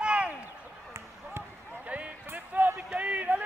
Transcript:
Michael, fais l'effort, Michael, allez.